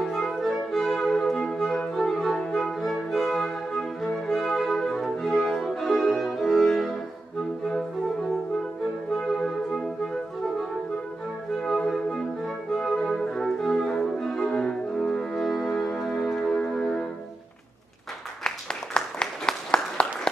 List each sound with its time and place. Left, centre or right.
0.0 s music: centre
9.5 s music: centre
11.6 s music: centre
18.4 s applause: centre